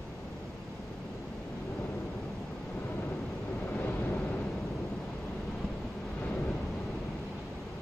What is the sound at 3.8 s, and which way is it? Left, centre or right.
Vehicle, left.